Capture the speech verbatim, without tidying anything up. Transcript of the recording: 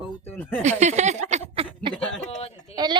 એટલે.